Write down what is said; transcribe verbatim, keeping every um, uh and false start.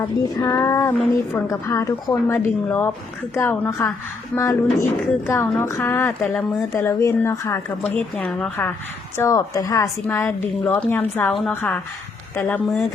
วัสดีค่ะมื้อนี้ฝนกับพาทุกคนมาดึงรอบคือเก่าเนาะค่ะ มาลุ้นอีกคือเก่าเนาะค่ะ แต่ละมื้อแต่ละเว้นเนาะค่ะกับบ่เฮ็ดหยังเนาะค่ะจอบแต่ถ้าสิมาดึงรอบยามเช้าเนาะค่ะ แต่ละมื้อ